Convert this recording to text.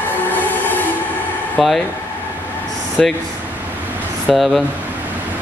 5, 6, 7.